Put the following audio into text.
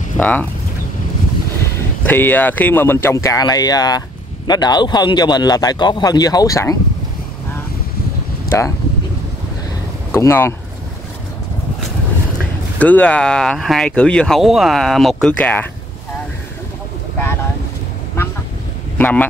Đó. Thì khi mà mình trồng cà này nó đỡ phân cho mình là tại có phân dưa hấu sẵn. Đó. Cũng ngon. Cứ hai cử dưa hấu, một cử cà. Năm á.